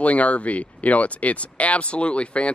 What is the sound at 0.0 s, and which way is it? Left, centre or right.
Speech, left.